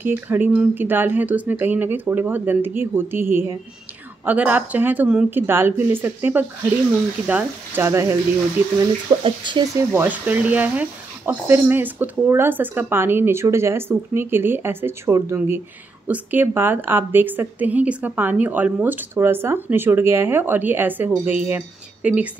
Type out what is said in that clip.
ये खड़ी मूंग की दाल है तो उसमें कहीं ना कहीं थोड़ी बहुत गंदगी होती ही है। अगर आप चाहें तो मूंग की दाल भी ले सकते हैं, पर खड़ी मूंग की दाल ज़्यादा हेल्दी होती है। तो मैंने इसको अच्छे से वॉश कर लिया है और फिर मैं इसको थोड़ा सा इसका पानी निचुड़ जाए सूखने के लिए ऐसे छोड़ दूँगी। उसके बाद आप देख सकते हैं कि इसका पानी ऑलमोस्ट थोड़ा सा निचुड़ गया है और ये ऐसे हो गई है। फिर मिक्सी